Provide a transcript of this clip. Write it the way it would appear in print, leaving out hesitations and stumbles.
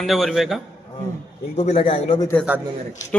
का? हाँ, इनको भी लगा, इन्हों भी थे साथ में मेरे।